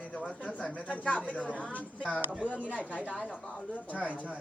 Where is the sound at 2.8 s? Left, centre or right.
Right.